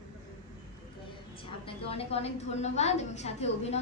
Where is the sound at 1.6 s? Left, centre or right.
Centre.